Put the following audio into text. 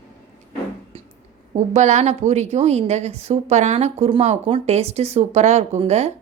உப்பலான பூரிக்கும் இந்த சூப்பரான குருமாவுக்கும் டேஸ்ட்டு சூப்பராக இருக்குங்க.